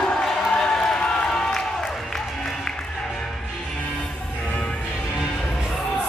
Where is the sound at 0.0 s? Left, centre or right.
Centre.